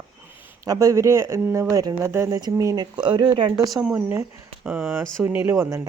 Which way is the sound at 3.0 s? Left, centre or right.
Right.